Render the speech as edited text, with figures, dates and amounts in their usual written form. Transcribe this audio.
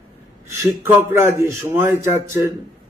শিক্ষকরা যে সময় চাচ্ছেন।